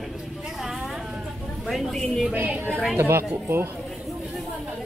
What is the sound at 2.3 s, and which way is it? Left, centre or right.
Speech, right.